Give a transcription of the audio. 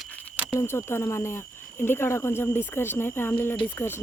నుంచి వస్తాను అన్నయ్య. ఇంటికాడ కొంచెం డిస్కషన్ అయ్యి, ఫ్యామిలీలో డిస్కషన్.